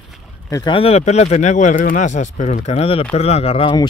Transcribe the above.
El canal de la Perla tenía agua del río Nazas, pero el canal de la Perla agarraba mucha.